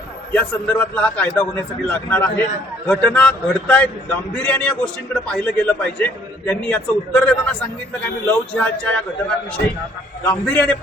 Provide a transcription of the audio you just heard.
या संदर्भातला हा कायदा होण्यासाठी लागणार आहे. घटना घडतायत, गांभीर्याने या गोष्टींकडे पाहिलं गेलं पाहिजे. त्यांनी याचं उत्तर देताना सांगितलं की आम्ही लव जिहादच्या या घटनांविषयी गांभीर्याने.